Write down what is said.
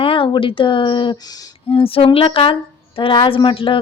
उडीद सोंगला काल, तर आज म्हटलं.